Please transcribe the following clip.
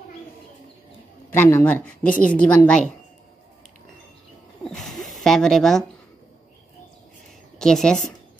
Prime number. This is given by favorable cases.